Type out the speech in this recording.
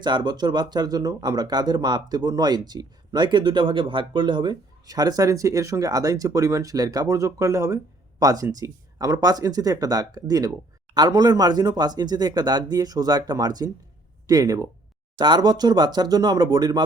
4 বছর বাচ্চার জন্য আমরা কাঁধের মাপ দেব 9 ইঞ্চি। 9কে দুটা ভাগে ভাগ করলে হবে 4.5 ইঞ্চি। এর সঙ্গে আধা ইঞ্চি পরিমাণ সেলাইয়ের কাপড় যোগ করলে হবে 5 ইঞ্চি। আমরা 5 ইঞ্চিতে একটা দাগ দিয়ে নেব। আরমোলের মার্জিনও 5 ইঞ্চিতে একটা দাগ দিয়ে সোজা একটা মার্জিন টেনে নেব। 4 বছর বাচ্চার জন্য আমরা বডির মাপ